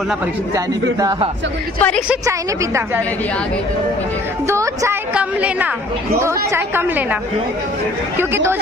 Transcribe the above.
बोलना, परीक्षित चाय नहीं पीता. परीक्षित चाय नहीं पीता. दो चाय कम लेना, दो चाय कम लेना, क्योंकि दो.